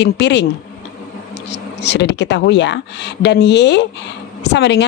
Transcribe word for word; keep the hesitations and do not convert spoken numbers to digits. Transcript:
Piring. Sudah diketahui ya. Dan Y sama dengan